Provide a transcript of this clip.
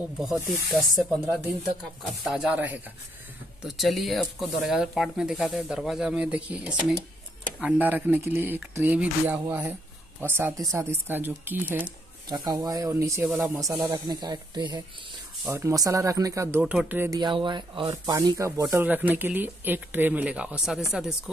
बहुत ही 10 से 15 दिन तक आपका ताज़ा रहेगा। तो चलिए आपको दरवाजा पार्ट में दिखाते हैं। दरवाजा में देखिए इसमें अंडा रखने के लिए एक ट्रे भी दिया हुआ है और साथ ही साथ इसका जो की है रखा हुआ है और नीचे वाला मसाला रखने का एक ट्रे है और मसाला रखने का दो ठो ट्रे दिया हुआ है और पानी का बोतल रखने के लिए एक ट्रे मिलेगा। और साथ ही साथ इसको।